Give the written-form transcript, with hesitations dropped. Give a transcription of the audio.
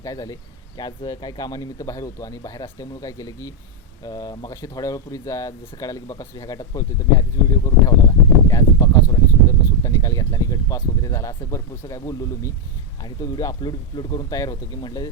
काय झाले की आज काही कामानिमित्त बाहेर होतो आणि बाहेर असल्यामुळे काय केलं की मगाशी थोड्या वेळापूर्वी जसं कळालं की बकासूर ह्या गटात पळतोय, तर मी आधीच व्हिडिओ करून ठेवला की आज बकासूर आणि सुंदरनं सुट्टा निकाल घेतला आणि गट पास वगैरे झाला, असं भरपूरसं काय बोललेलो मी. आणि तो व्हिडिओ अपलोड करून तयार होतो की म्हटलं.